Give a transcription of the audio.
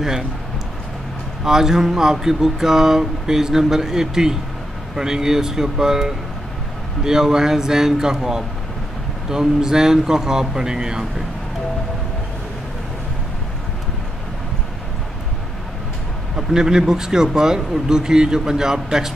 है। आज हम आपकी बुक का पेज नंबर 80 पढ़ेंगे। उसके ऊपर दिया हुआ है ज़ैन का ख्वाब, तो हम ज़ैन का ख्वाब पढ़ेंगे। यहाँ पे अपने अपनी बुक्स के ऊपर उर्दू की जो पंजाब टेक्स्ट।